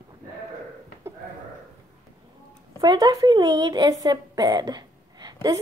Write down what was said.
First that we need is a bed. This